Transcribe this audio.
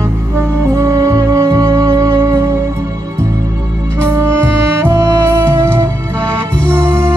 (no speech)